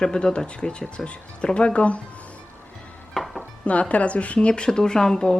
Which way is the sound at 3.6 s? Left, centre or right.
Left.